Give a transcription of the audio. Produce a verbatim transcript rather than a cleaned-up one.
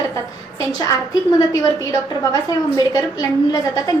करतात. त्यांच्या आर्थिक मदतीवरती डॉक्टर बाबासाहेब आंबेडकर लंडनला जातात आणि.